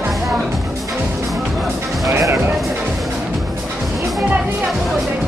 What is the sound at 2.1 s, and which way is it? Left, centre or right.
Music, right.